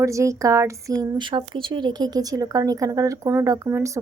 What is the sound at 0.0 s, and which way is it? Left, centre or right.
Speech, right.